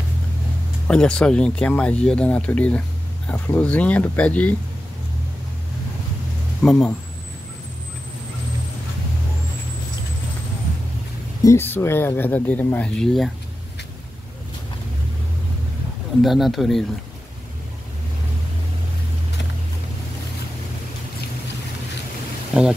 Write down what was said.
Olha só, gente, a magia da natureza. A florzinha do pé de mamão. Isso é a verdadeira magia da natureza. Olha.